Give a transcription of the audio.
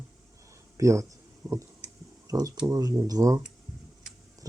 5. От. Раз положення, два,